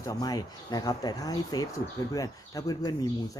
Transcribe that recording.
จะไม่นะครับแต่ถ้าให้ safe สุดเพื่อนๆ ถ้าเพื่อนๆมีมูลไส้